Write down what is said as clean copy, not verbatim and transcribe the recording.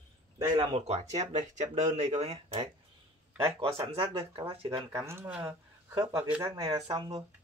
Đây là một quả chép đây, chép đơn đây các bác nhé. Đấy. Đấy, có sẵn rác đây, các bác chỉ cần cắm khớp vào cái rác này là xong thôi.